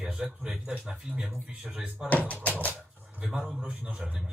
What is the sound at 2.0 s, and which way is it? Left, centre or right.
Speech, left.